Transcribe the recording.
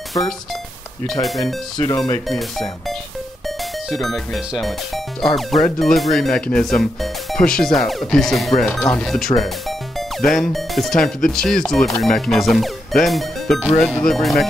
First, you type in sudo make me a sandwich. Sudo make me a sandwich. Our bread delivery mechanism pushes out a piece of bread onto the tray. Then it's time for the cheese delivery mechanism. Then the bread delivery mechanism.